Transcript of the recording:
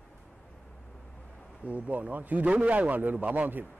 ဟိုပေါ့နော်ယူကျုံးမရရုံကလွဲလို့ဘာမှမဖြစ်ဘူး။